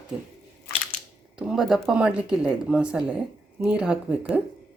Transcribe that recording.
ತುಂಬ ದಪ್ಪ ಮಾಡಲಿಕ್ಕಿಲ್ಲ ಇದು ಮಸಾಲೆ, ನೀರು ಹಾಕಬೇಕು.